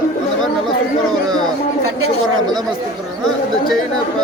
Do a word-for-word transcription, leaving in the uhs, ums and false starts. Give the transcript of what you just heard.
அந்த மாதிரி நல்லா சூப்பராக ஒரு சூப்பரான பந்தோபஸ்து கொடுத்துருக்காங்க. இந்த செயின்.